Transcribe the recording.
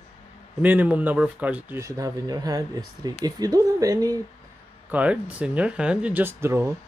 The minimum number of cards you should have in your hand is 3. If you don't have any cards in your hand, you just draw.